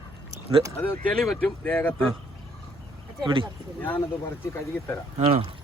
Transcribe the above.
അത് ചെളി പറ്റും ദേഹത്ത്. ഇവിടെ. ഞാനത് പറിച്ച് കഴുകിത്തരാം. ആണോ?